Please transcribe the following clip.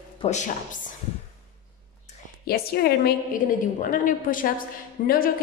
push-ups. Yes, you heard me. You're gonna do 100 push-ups. No joke.